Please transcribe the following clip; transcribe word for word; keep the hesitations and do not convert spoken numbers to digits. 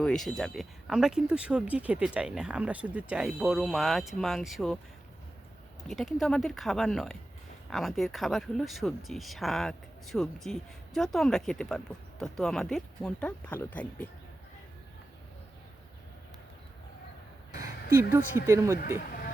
এসে যাবে। আমরা কিন্তু সবজি খেতে চাই না, আমরা শুধু চাই বড় মাছ, মাংস। এটা কিন্তু আমাদের খাবার নয়। আমাদের খাবার হলো সবজি, শাক সবজি। যত আমরা খেতে পারবো তত আমাদের মনটা ভালো থাকবে। তীব্র শীতের মধ্যে।